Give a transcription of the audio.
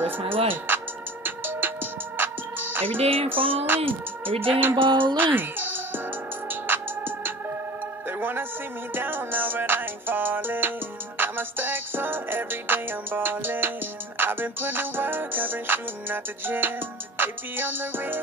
Rest of my life. Every day I'm falling, every day I'm balling. They wanna see me down now, but I ain't falling. Got my stacks up, every day I'm ballin'. I've been putting in work, I've been shooting at the gym. They be on the rim.